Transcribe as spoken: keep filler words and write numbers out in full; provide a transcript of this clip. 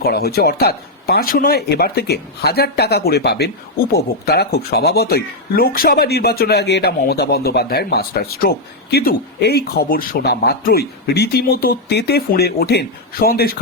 করা হয়েছে, অর্থাৎ পাঁচশো নয়, এবার থেকে হাজার টাকা করে পাবেন উপভোক্তারা। খুব স্বভাবতই লোকসভা নির্বাচনের আগে এটা মমতা বন্দ্যোপাধ্যায়ের মাস্টার স্ট্রোক। কিন্তু এই খবর শোনা মাত্রই রীতিমতো তেতে ফুঁড়ে ওঠেন সন্দেশ।